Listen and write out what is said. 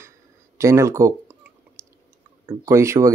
Channel को कोई issue.